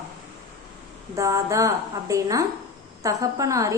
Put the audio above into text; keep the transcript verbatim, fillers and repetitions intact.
தாதா அப்படின்னா தகப்பனாரின்.